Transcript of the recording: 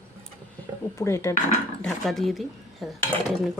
উপরে এটা ঢাকা দিয়ে দিই। হ্যাঁ, এমনি।